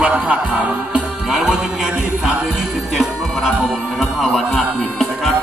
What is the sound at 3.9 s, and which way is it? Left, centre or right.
Speech, centre.